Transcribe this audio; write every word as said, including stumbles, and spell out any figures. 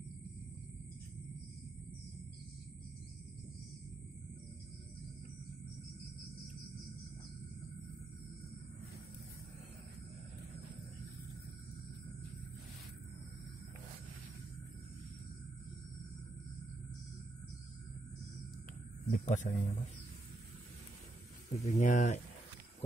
Di pasarnya bos. Tentunya.